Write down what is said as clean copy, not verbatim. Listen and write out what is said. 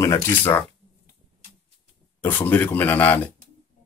19, 2018.